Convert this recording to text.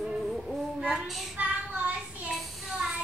妈咪帮我写作。